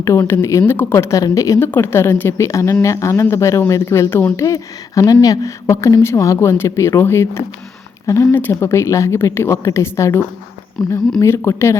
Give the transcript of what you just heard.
ఉంటుంది. ఎందుకు కొడతారండి, ఎందుకు కొడతారు అని చెప్పి అనన్య ఆనంద భైరవ్ మీదకి వెళ్తూ ఉంటే అనన్య ఒక్క నిమిషం ఆగు అని చెప్పి రోహిత్ అనన్య చెంపపై లాగిపెట్టి ఒక్కటిస్తాడు. మీరు కొట్టారా?